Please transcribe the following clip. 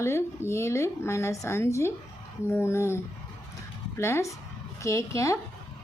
7 -5 3 plus K gap.